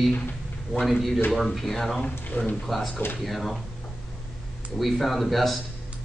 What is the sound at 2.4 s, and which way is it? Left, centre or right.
Speech, left.